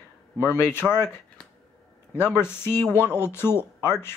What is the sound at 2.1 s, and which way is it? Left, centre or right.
Speech, left.